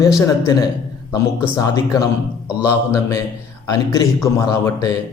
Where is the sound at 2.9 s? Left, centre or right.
Centre.